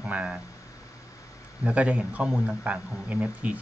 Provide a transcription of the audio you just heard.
มา แล้วก็จะเห็นข้อมูลต่างๆของ NFT.